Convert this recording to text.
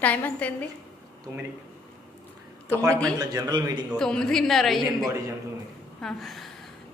Time ఎంత అయింది? 9. 9? అపార్ట్మెంట్లో జనరల్ మీటింగ్. 9:30 అయ్యింది. Body general meeting.